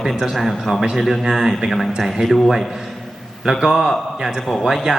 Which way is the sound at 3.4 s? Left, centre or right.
Centre.